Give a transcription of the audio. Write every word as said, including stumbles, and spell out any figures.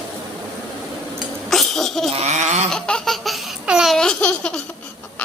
อย่า อะไรไหม